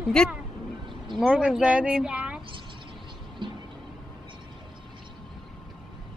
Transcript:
Gdje? Morgan's daddy? Dad.